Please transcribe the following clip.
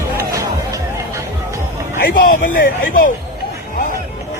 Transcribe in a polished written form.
అయిపోవు మళ్ళీ అయిపోవు.